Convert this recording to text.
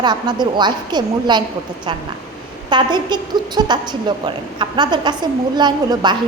আপনাদের ওয়াইফকে মূল্যায়ন করতে চান না, তাদেরকে তুচ্ছ তাচ্ছিল্য করেন। আপনাদের কাছে মূল্যায়ন হলো বাহির।